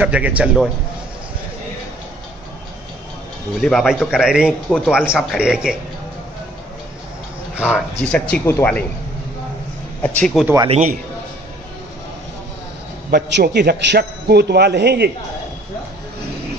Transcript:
सब जगह चल रहा है। भोले बाबा ही तो कराए रहे हैं, कोतवाल साहब खड़े हैं के। हाँ जी, सच्ची कोतवाल हैं, अच्छी कोतवाल हैं ये, बच्चों की रक्षक कोतवाल हैं ये।